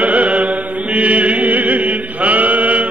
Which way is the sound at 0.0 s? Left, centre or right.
Right.